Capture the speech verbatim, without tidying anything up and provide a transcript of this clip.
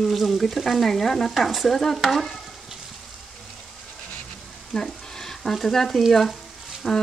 Dùng cái thức ăn này á, nó tạo sữa rất là tốt. Đấy. À, thực ra thì à,